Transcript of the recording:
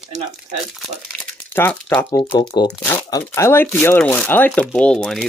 And not Pez, but Tapu Koko. I like the other one. I like the bull one.